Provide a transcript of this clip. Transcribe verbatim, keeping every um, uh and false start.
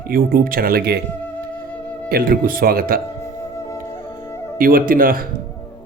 YouTube ಚಾನಲ್ಗೆ ಎಲ್ರಿಗೂ ಸ್ವಾಗತ. ಇವತ್ತಿನ.